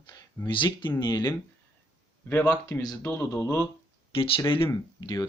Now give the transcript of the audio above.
Müzik dinleyelim ve vaktimizi dolu dolu geçirelim diyor.